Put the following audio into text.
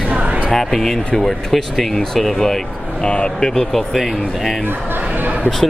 Tapping into or twisting sort of like biblical things, and we're sort